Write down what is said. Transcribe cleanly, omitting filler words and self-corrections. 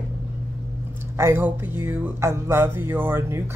I hope you love your new